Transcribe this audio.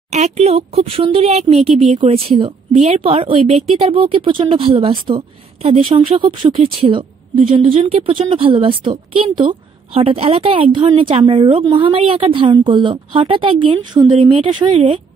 এক লোক খুব সুন্দরী এক মেয়েকে বিয়ে করেছিল। বিয়ের পর ওই ব্যক্তি তার বউকে প্রচন্ড ভালোবাসত। তাদের সংসার খুব সুখের ছিল। দুজন দুজনকে প্রচন্ড ভালোবাসত। কিন্তু হঠাৎ এলাকায় এক ধরনের চামড়ার রোগ মহামারী আকার ধারণ করলো। হঠাৎ একদিন সুন্দরী মেয়েটার শরীরে